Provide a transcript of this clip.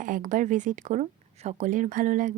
একবার ভিজিট করুন, সকলের ভালো লাগবে।